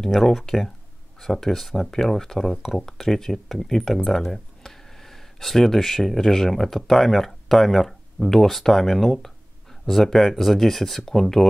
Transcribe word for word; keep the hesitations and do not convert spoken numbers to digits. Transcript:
Тренировки, соответственно, первый, второй круг, третий и так далее. Следующий режим — это таймер. Таймер до ста минут. За пять, за десять секунд до.